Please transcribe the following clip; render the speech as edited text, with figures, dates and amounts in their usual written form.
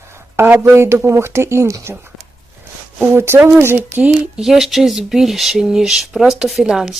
аби й допомогти іншим. У цьому житті є щось більше, ніж просто фінанси.